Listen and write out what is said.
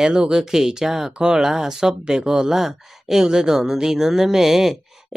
लोग खेचा खोला सब्बे गोला एउले दोनों दिन में।